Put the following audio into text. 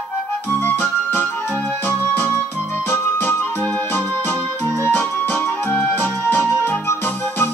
(no speech)